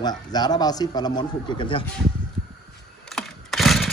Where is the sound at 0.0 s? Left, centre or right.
Centre.